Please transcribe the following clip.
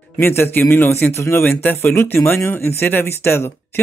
Mientras que en 1990 fue el último año en ser avistado.